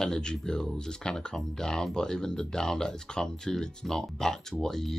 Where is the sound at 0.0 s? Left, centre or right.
Centre.